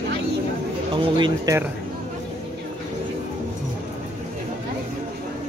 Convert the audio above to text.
Pang winter.